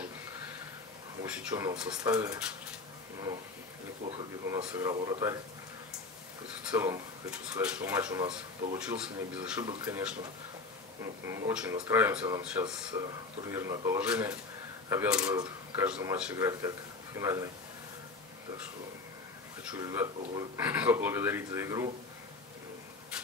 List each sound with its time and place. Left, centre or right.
1.2 s speech: centre
4.0 s speech: centre
6.7 s speech: centre
11.2 s speech: centre
19.7 s speech: centre